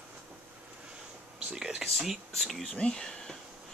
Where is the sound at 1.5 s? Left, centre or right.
Centre.